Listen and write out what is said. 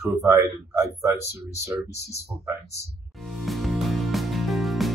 Provide advisory services for banks.